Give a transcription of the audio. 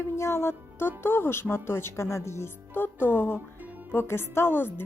Рівняла то того шматочка над'їсть, то того, поки стало з.